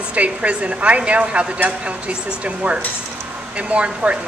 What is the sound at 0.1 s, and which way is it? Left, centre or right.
Speech, right.